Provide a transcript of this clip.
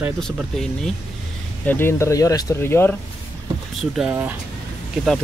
Itu seperti ini. Jadi interior eksterior sudah kita.